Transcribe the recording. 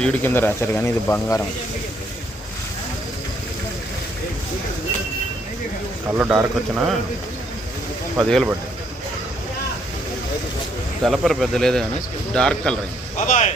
వీడి కింద రాశారు కానీ ఇది బంగారం. కళ్ళు డార్క్ వచ్చినా 10,000 పడ్డాయి. తెలపర పెద్ద లేదు కానీ డార్క్ కలర్ అయింది.